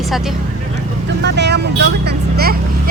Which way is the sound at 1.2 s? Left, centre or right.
Right.